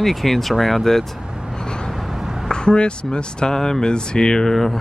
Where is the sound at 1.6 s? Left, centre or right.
Left.